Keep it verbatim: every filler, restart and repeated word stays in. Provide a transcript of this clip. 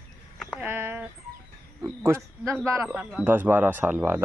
कुछ दस बारह साल बाद। दस बारह साल बाद।